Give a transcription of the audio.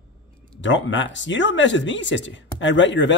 Don't mess. You don't mess with me, sister. I write your